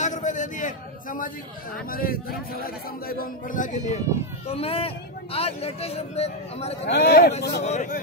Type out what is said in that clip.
लाख रुपए दे दिए सामाजिक हमारे धर्मशाला के सामुदायिक भवन बढ़ना के लिए। तो मैं आज लेटेस्ट अपडेट हमारे।